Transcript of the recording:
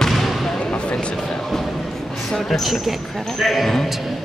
Offensive foul. So did she get credit? Mm-hmm.